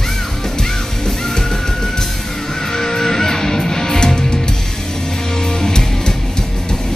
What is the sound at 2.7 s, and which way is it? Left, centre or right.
Music, centre.